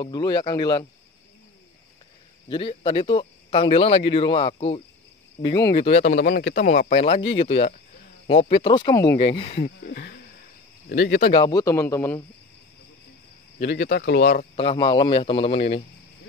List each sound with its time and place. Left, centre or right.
0.0 s a man's voice: centre
2.4 s a man's voice: left
6.0 s speech: left
9.8 s speech: left
11.3 s a man's voice: centre
13.6 s speech: left